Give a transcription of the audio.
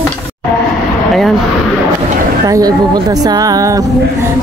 Ayan. Tayo ay pupunta sa